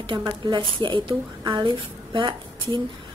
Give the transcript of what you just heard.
Ada 14, yaitu alif, ba, jim,